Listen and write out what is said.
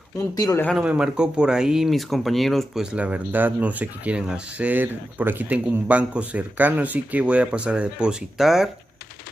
Un tiro lejano me marcó por ahí mis compañeros, pues la verdad no sé qué quieren hacer. Por aquí tengo un banco cercano, así que voy a pasar a depositar.